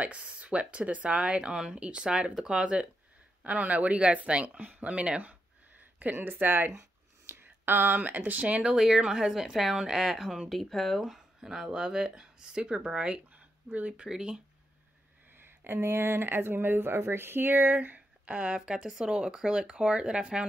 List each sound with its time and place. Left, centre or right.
0.0 s speech: right
6.7 s speech: right
8.7 s speech: centre
14.0 s speech: centre
15.3 s speech: right
17.7 s speech: right